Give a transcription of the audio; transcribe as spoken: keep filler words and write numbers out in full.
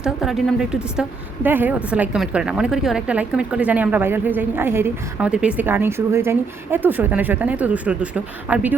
তো তোর আইডির নামটা একটু দিস তো। দেখে অথচ লাইক কমেন্ট করে না। মনে করি কি ওরা একটা লাইক কমেন্ট করলে জানি আমরা ভাইরাল হয়ে যাইনি। আয় হাই রে, আমাদের পেজ থেকে আর্নিং শুরু হয়ে যায়নি। এত শয়তানে শয়তান, এত দুষ্ট দুষ্ট। আর ভিডিও।